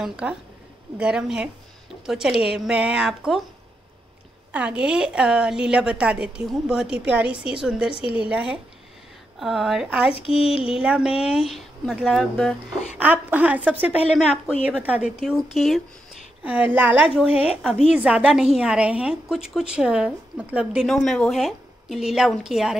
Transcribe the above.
उनका गर्म है। तो चलिए मैं आपको आगे लीला बता देती हूँ। बहुत ही प्यारी सी सुंदर सी लीला है। और आज की लीला में मतलब आप, हाँ, सबसे पहले मैं आपको ये बता देती हूँ कि लाला जो है अभी ज़्यादा नहीं आ रहे हैं, कुछ कुछ मतलब दिनों में वो है लीला उनकी आ रही।